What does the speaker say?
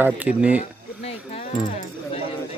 ครับ คลิปนี้ Good night ค่ะ